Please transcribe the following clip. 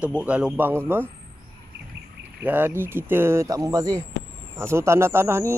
Tebukkan lubang semua. Jadi kita tak membazir. So tanah-tanah ni.